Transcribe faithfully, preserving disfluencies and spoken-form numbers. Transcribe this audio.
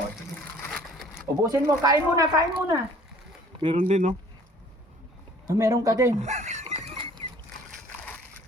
Ubusin mo, kain muna, kain muna. Meron din, no? Ah, meron ka din.